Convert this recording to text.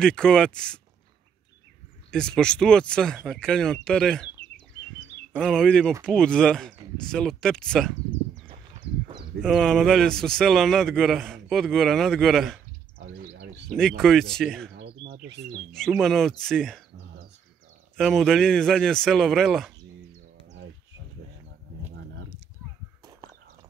Vidikovac ispod Štuoca na kanjon Tare. Vamo vidimo put za selo Tepca. Ovamo dalje su sela Nadgora, Podgora, Nadgora, Nikovići, Šumanovci. Tamo u daljini zadnje selo Vrela.